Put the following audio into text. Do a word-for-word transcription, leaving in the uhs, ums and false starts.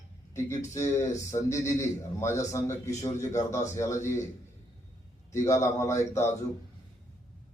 तिकीटचे संधी दिली आणि माझ्या संघ किशोरजी गरदास याला जी तिघाला मला एकदा अजून.